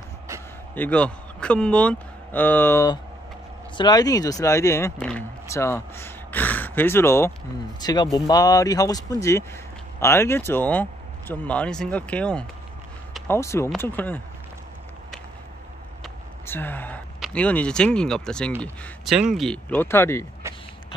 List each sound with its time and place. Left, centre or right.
0.7 s speech: centre
16.0 s speech: centre